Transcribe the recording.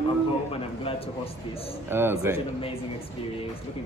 I'm home and I'm glad to host this. It's Oh, great. Such an amazing experience. Looking